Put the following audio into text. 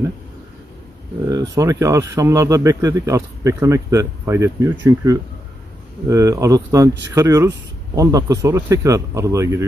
Sonraki akşamlarda bekledik. Artık beklemek de fayda etmiyor. Çünkü arılıktan çıkarıyoruz. 10 dakika sonra tekrar arılığa giriyor.